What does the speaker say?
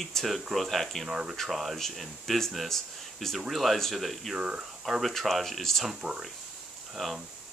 To growth hacking and arbitrage in business is to realize that your arbitrage is temporary.